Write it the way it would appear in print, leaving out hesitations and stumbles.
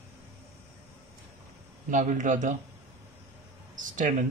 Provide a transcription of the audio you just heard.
Now we'll draw the stamen.